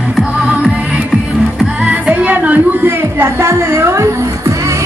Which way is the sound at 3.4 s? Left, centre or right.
Right.